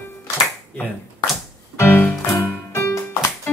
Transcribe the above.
Yeah.